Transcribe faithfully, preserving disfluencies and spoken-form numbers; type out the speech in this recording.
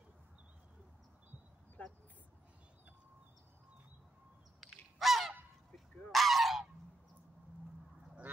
Platz. Good girl.